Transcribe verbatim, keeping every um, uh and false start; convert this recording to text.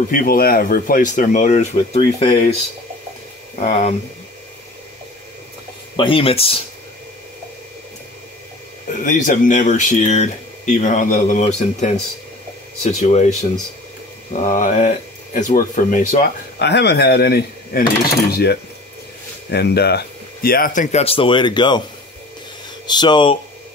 For people that have replaced their motors with three-phase um, behemoths, these have never sheared, even on the, the most intense situations. Uh, it, it's worked for me. So I, I haven't had any, any issues yet. And uh, yeah, I think that's the way to go. So.